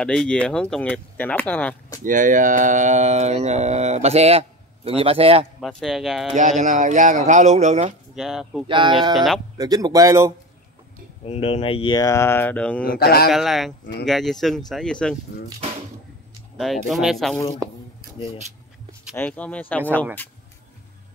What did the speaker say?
Đi về hướng công nghiệp Trà Nóc đó nè. Về Ba Xe, đường về Ba Xe. Ba Xe ra Cần Thơ luôn được nữa. Ra khu công nghiệp Trà Nóc. Đường 91B luôn. Còn đường này về đường Cả Lan, ừ. Ra Dây Sưng, xã Dây Sưng. Ừ. Đây có mé sông luôn. Đây có mé sông luôn.